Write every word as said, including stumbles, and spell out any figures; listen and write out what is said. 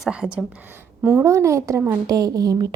సహజం. మూడో నేత్రం అంటే ఏమిటో.